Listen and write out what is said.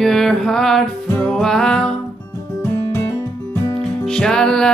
Your heart for a while. Sha.